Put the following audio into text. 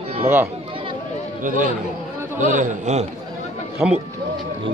Maga. Hambu.